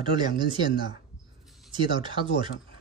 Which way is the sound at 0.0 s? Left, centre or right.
Centre.